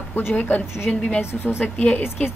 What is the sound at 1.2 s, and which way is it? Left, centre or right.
Speech, left.